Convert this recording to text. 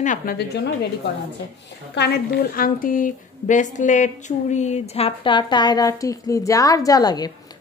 আপনাদের জন্য রেডি করা আছে। কানের দুল, আংটি, ব্রেসলেট, চুড়ি, ঝাপটা, টায়রা, টিকলি, যার যা লাগে।